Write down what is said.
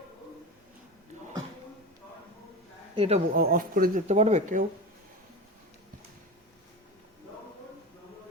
এটা অফ করে দিতে পারবে কেউ?